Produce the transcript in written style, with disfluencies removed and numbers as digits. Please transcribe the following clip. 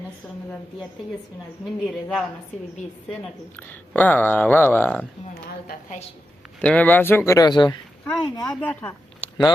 મસ્ત મજાનું તૈયાર થઈ જશે. આજ મંદિરે જવાના સીવી બીજ છે ને એટલે. વાહ વાહ વાહ વાહ. હમણાં હાલતા થાય છે. તમે બા શું કરો છો? કાંઈ નહીં, આ બેઠા.